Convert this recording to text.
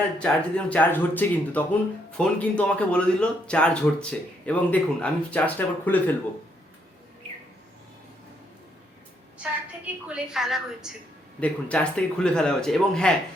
Charge দিলাম, charge হচ্ছে কিন্তু তখন ফোন কিন্তু আমাকে বলে দিল চার্জ হচ্ছে। এবং দেখুন আমি চার্জটা আবার খুলে ফেলবো। চার্জ থেকে খুলে ফেলা হয়েছে। দেখুন চার্জ থেকে খুলে ফেলা হয়েছে। এবং হ্যাঁ,